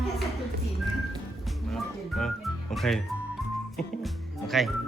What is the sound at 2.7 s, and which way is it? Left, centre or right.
Speech, centre.